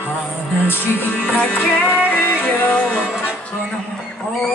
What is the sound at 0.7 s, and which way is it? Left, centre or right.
Music, left.